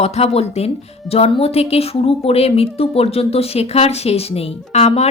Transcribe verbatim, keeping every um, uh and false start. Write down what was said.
কথা বলতেন, জন্ম থেকে শুরু করে মৃত্যু পর্যন্ত শেখার শেষ নেই। আমার।